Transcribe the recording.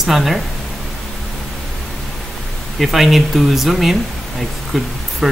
Manner. If I need to zoom in, I could.